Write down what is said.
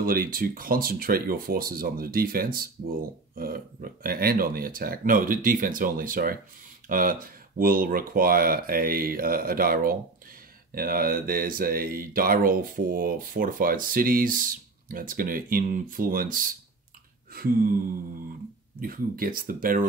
Ability to concentrate your forces on the defense will, and on the attack. No, defense only, sorry, will require a die roll. There's a die roll for fortified cities. That's going to influence who gets the better.